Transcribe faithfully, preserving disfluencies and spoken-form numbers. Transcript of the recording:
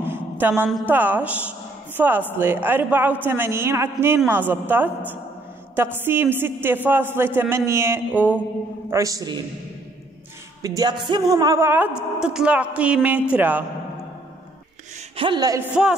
ثمانية عشر فاصلة أربعة وثمانين على اثنين ما زبطت، تقسيم ستة فاصلة ثمانية وعشرين. بدي أقسمهم على بعض تطلع قيمة را. هلا الفاصل.